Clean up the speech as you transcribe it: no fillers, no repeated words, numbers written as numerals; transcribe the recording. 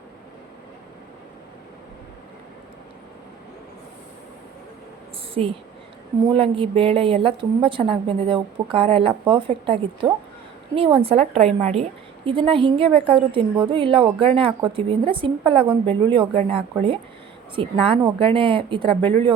C, ಮೂಲಂಗಿ ಬೇಳೆ ಎಲ್ಲ ತುಂಬ ಚೆನ್ನಾಗಿ ಬೆಂದಿದೆ, ಉಪ್ಪು ಖಾರ ಎಲ್ಲ ಪರ್ಫೆಕ್ಟಾಗಿತ್ತು. ನೀವು ಒಂದು ಸಲ ಟ್ರೈ ಮಾಡಿ. ಇದನ್ನು ಹೀಗೆ ಬೇಕಾದರೂ ತಿನ್ಬೋದು, ಇಲ್ಲ ಒಗ್ಗರಣೆ ಹಾಕ್ಕೋತೀವಿ ಅಂದರೆ ಸಿಂಪಲಾಗಿ ಒಂದು ಬೆಳ್ಳುಳ್ಳಿ ಒಗ್ಗರಣೆ ಹಾಕ್ಕೊಳ್ಳಿ. ಸಿ, ನಾನು ಒಗ್ಗರಣೆ ಈ ಥರ ಬೆಳ್ಳುಳ್ಳಿ.